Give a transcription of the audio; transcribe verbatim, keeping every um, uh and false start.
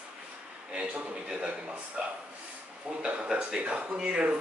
えー、ちょっと見ていただけますか。こういった形で額に入れる。